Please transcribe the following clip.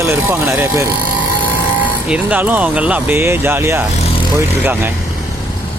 இருப்பாங்க நிறைய பேர். இருந்தாலும் அவங்கெல்லாம் அப்படியே ஜாலியாக போயிட்டுருக்காங்க.